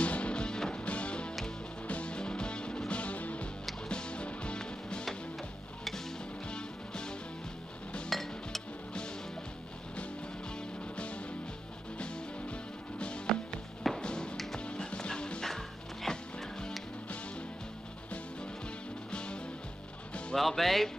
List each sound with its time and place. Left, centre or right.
0.0 s music: left
6.5 s music: centre
8.1 s music: centre
11.0 s music: left
13.3 s music: centre
14.0 s music: centre
14.3 s music: centre
14.6 s music: left
15.4 s music: centre
19.1 s music: centre
20.3 s speech: centre